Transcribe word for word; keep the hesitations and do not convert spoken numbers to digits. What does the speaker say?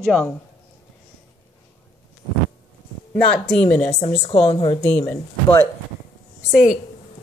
Jung. Not demoness. I'm just calling her a demon. But see,